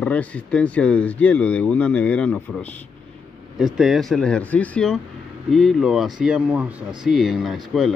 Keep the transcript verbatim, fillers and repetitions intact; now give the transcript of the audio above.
Resistencia de deshielo de una nevera no frost. Este es el ejercicio y lo hacíamos así en la escuela.